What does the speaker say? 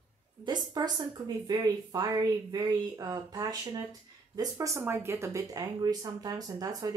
This person could be very fiery, very passionate. This person might get a bit angry sometimes, and that's why